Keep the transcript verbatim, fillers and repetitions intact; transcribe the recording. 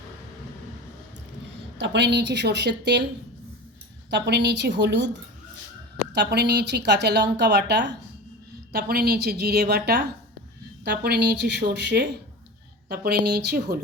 তারপরে নিয়েছি সর্ষের তেল, তারপরে নিয়েছি হলুদ, তারপরে নিয়েছি কাঁচা লঙ্কা বাটা, তারপরে নিয়েছি জিরে বাটা, তারপরে নিয়েছি সর্ষে, তারপরে নিয়েছি হলুদ।